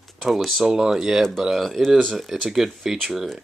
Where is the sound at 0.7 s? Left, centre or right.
Centre.